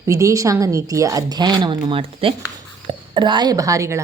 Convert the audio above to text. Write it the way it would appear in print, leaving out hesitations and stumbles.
ವಿದೇಶಾಂಗ ನೀತಿಯ ಅಧ್ಯಯನವನ್ನು ಮಾಡ್ತದೆ. ರಾಯಭಾರಿಗಳ.